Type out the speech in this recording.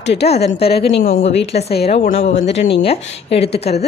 சாப்பிட்டுட்டு அதன் பிறகு நீங்கள் உங்கள் வீட்டில் செய்கிற உணவை வந்துட்டு நீங்கள் எடுத்துக்கிறது.